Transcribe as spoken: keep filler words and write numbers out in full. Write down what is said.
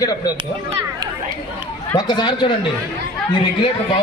అప్పుడు వద్దు. ఒక్కసారి చూడండి ఈ రెగ్యులేటర్.